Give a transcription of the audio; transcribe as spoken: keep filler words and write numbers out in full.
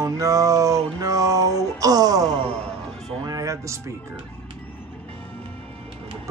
No, no. Oh, if only I had the speaker.